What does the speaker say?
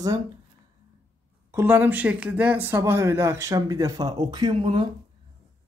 Kullanım şekli de sabah, öğle, akşam bir defa okuyun bunu.